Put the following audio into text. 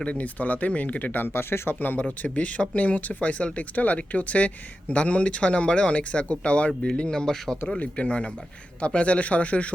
নিচতলাতে main গেটের ডান পাশে। Shop number হচ্ছে 20, শপ নেম হচ্ছে ফয়সাল টেক্সটাইল। আরেকটি হচ্ছে ধানমন্ডি 6 নম্বরে অনেক স্যাকুব tower, building number 17, লিফটের 9 নাম্বার। তো আপনারা চাইলে সরাসরি।